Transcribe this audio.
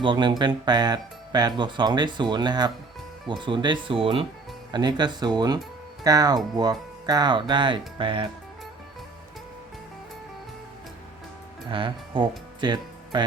บวก 1 เป็น 8 8 บวก 2 ได้ 0 นะครับ บวก 0 ได้ 0 อันนี้ก็ 0 9 บวก 9 ได้ 8 6 7